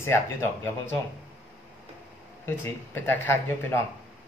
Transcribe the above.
แซ่บอยู่ดอก เดี๋ยวเบิ่งทรง คือสิเป็นตาคักอยู่พี่น้อง